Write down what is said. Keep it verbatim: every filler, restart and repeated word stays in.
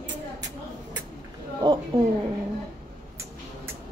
Oh oh.